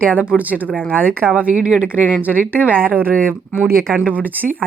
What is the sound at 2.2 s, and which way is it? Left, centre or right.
A woman's voice, right.